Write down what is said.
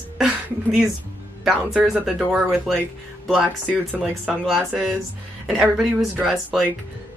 These bouncers at the door with like black suits and like sunglasses, and everybody was dressed like